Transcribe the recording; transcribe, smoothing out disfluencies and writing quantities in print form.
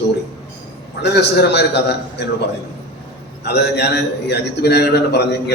Story, വളരെ രസകരമായൊരു കഥ എന്നോട് പറഞ്ഞിട്ടുണ്ട്. അത് ഞാൻ ഈ അജിത് വിനായകൻ തന്നെ പറഞ്ഞ്.